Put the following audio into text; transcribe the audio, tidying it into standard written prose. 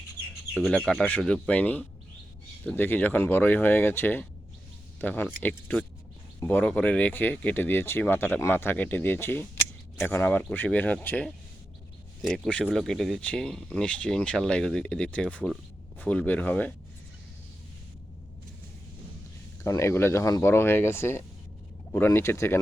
ওইগুলো কাটার সুযোগ পাইনি। তো দেখি যখন বড়ই হয়ে গেছে তখন একটু বড় করে রেখে কেটে দিয়েছি, মাথা কেটে দিয়েছি। এখন আবার কুশি বের হচ্ছে, তো এই কুশিগুলো কেটে দিচ্ছি। নিশ্চয়ই ইনশাল্লাহ এদিক থেকে ফুল বের হবে, কারণ এগুলো যখন বড় হয়ে গেছে পুরো নিচের থেকে।